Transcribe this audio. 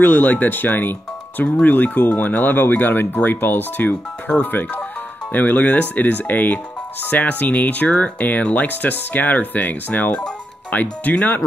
Really like that shiny. It's a really cool one. I love how we got him in Great Balls too. Perfect. Anyway, look at this. It is a sassy nature and likes to scatter things. Now, I do not